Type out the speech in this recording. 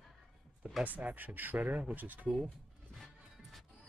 The Best Action Shredder, which is cool.